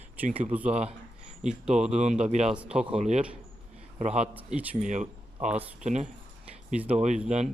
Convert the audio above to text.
Çünkü buzağı ilk doğduğunda biraz tok oluyor. Rahat içmiyor ağız sütünü. Biz de o yüzden.